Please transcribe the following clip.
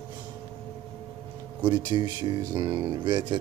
Goody two shoes and red.